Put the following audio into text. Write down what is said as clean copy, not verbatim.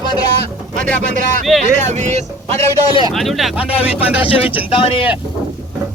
15, 15, 15, 15, 20, 15, 20, 15, 20, 1520 Chintamani.